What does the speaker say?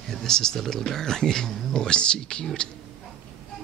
And this is the little darling. Oh, isn't she cute?